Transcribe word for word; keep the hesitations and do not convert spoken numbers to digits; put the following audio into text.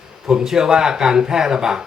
ผมเชื่อว่าการแพร่ระบาด